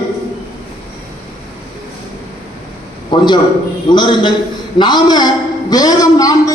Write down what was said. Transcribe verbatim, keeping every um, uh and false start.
கொஞ்சம் உணருங்கள். நாம வேதம் நான்கு.